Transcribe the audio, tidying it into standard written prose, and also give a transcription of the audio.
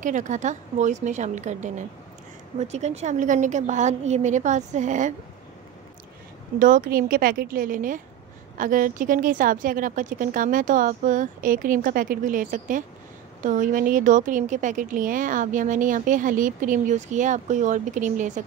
के रखा था वो इसमें शामिल कर देना है। वो चिकन शामिल करने के बाद ये मेरे पास है 2 क्रीम के पैकेट ले लेने हैं। अगर चिकन के हिसाब से अगर आपका चिकन कम है तो आप एक क्रीम का पैकेट भी ले सकते हैं। तो ये मैंने ये 2 क्रीम के पैकेट लिए हैं। आप या मैंने यहाँ पे हलीब क्रीम यूज़ की है, आप कोई और भी क्रीम ले सकते।